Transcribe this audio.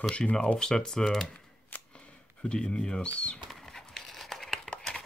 Verschiedene Aufsätze für die In-Ears.